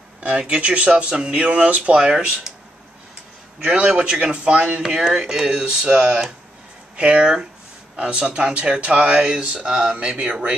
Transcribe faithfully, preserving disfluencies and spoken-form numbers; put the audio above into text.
Uh, get yourself some needle nose pliers. Generally what you're going to find in here is uh, hair, uh, sometimes hair ties, uh, maybe a razor.